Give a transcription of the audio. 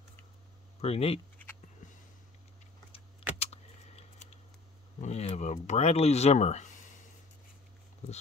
Pretty neat. We have a Bradley Zimmer. This